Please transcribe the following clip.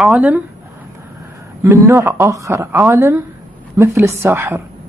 عالم من نوع آخر، عالم مثل الساحر.